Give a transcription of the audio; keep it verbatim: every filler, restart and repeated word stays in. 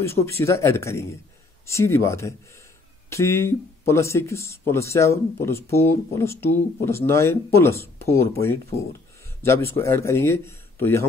इसको सीधा ऐड करेंगे सीधी बात है three plus six plus seven plus four plus two plus nine plus four point four जब इसको ऐड करेंगे तो यहाँ।